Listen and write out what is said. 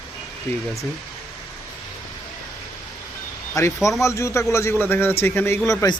ঠিক আছে। আর এই ফর্মাল জুতাগুলো যেগুলো দেখা যাচ্ছে এখানে, এগুলোর প্রাইস?